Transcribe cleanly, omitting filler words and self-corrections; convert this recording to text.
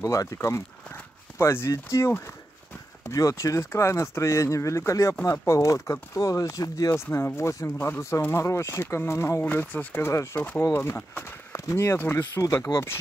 Булатиком позитив. Бьет через край, настроение великолепное, погодка тоже чудесная. 8 градусов морозчика, но на улице сказать, что холодно. Нет, в лесу так вообще.